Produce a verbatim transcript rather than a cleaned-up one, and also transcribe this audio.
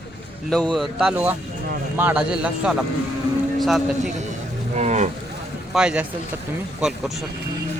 लव, तालुका माढा, जिल्हा सोलापूर. चालतं, ठीक आहे. पाहिजे असेल तर तुम्ही कॉल करू शकता.